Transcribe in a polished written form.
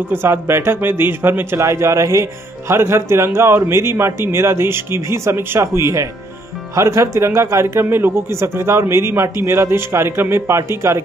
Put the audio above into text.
के साथ बैठक में देश भर में चलाए जा रहे हर घर तिरंगा और मेरी माटी मेरा देश की भी समीक्षा हुई है। हर घर तिरंगा कार्यक्रम में लोगों की सक्रियता और मेरी माटी मेरा देश कार्यक्रम में पार्टी।